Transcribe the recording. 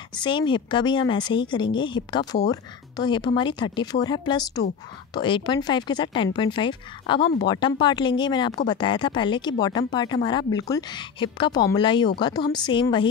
Same hip का भी हम ऐसे ही करेंगे। हिप का 4, तो हिप हमारी 34 है प्लस 2, तो 8.5 के साथ 10.5। अब हम बॉटम पार्ट लेंगे। मैंने आपको बताया था पहले कि बॉटम पार्ट हमारा बिल्कुल हिप का फॉर्मूला ही होगा, तो हम सेम वही।